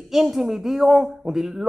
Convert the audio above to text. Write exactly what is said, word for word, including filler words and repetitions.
Intimidierung und die